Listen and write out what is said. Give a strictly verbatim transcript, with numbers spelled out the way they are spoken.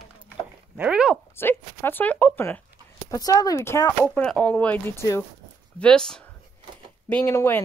There we go. See? That's how you open it. But sadly, we cannot open it all the way due to this being in the way.